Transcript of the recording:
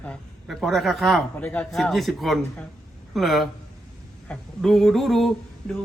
ครับ แล้วพอได้ค่าข้าว พอได้ค่าข้าว 10-20 คน ครับ เหรอ ครับ ดูดูดู ดู